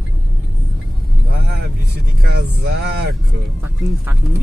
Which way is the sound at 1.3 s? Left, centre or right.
Right.